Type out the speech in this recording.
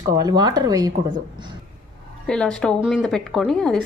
Water వేయకూడదు. ఇలా stove మీద పెట్టుకొని అది.